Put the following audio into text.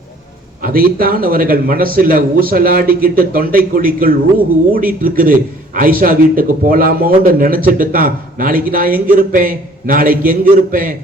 அதைத்தான் அவர்கள் மனசுல ஊசலாடிக்கிட்டு தொண்டை குழிக்குள் ரூஹு ஊடிட்டு இருக்குது. ஆயிஷா வீட்டுக்கு போலாமோன்னு நினைச்சிட்டு தான், நாளைக்கு நான் எங்க இருப்பேன், நாளைக்கு எங்க இருப்பேன்.